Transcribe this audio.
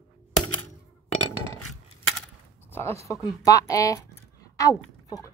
It's like this fucking bat air. Ow! Fuck.